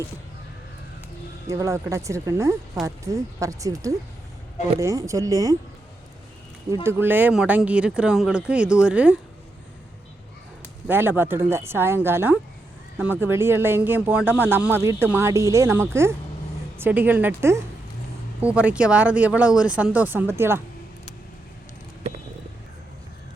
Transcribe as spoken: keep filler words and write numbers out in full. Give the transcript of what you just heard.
எவ்வளோ கிடச்சிருக்குன்னு பார்த்து பறிச்சுக்கிட்டு போடேன் சொல்லு. வீட்டுக்குள்ளே முடங்கி இருக்கிறவங்களுக்கு இது ஒரு வேலை பார்த்துடுங்க. சாயங்காலம் நமக்கு வெளியெல்லாம் எங்கேயும் போண்டாமா, நம்ம வீட்டு மாடியிலே நமக்கு செடிகள் நட்டு பூ பறிக்க வாரது எவ்வளோ ஒரு சந்தோஷம் பற்றியலா.